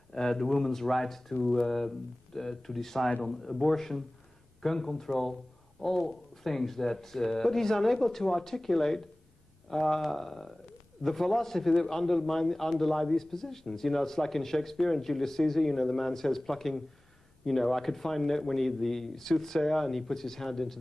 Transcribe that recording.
The woman's right to decide on abortion, gun control, all things that... But he's unable to articulate the philosophy that underlie these positions. You know, it's like in Shakespeare and Julius Caesar, you know, the man says, plucking, you know, I could find it when the soothsayer, and he puts his hand into